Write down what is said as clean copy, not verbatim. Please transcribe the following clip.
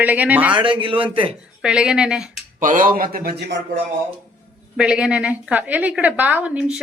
ಬೆಳಗ್ಗೆನೆ. ಮಾಡಂಗಿಲ್ವಂತೆ. ಬೆಳಗ್ಗೆನೇನೆ. ಪಲಾವ್ ಮತ್ತೆ ಬಜ್ಜಿ ಮಾಡ್ಕೊಡಮ್ಮ. ಬೆಳಗ್ಗೆನೇನೆ. ಎಲ್ಲಿ ಈ ಕಡೆ ಬಾ ಒಂದ್ ನಿಮಿಷ.